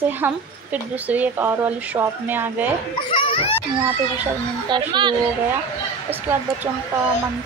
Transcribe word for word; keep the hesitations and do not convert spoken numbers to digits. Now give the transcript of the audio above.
से हम फिर दूसरी एक और वाली शॉप में आ गए। यहाँ पे भी शर्मिंदा शुरू हो गया। उसके बाद बच्चों का मन।